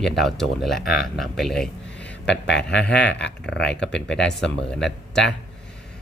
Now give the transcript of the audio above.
ยันดาวโจนส์นี่แหละนำไปเลย 8855 อะไรก็เป็นไปได้เสมอนะจ๊ะ